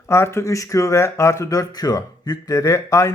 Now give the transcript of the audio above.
Artı 3Q ve artı 4Q yükleri aynı.